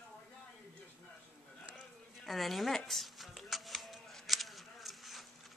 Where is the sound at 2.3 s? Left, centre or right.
Centre.